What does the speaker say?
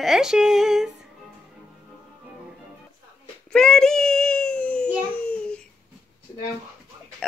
There she is. Ready? Yeah. Sit down.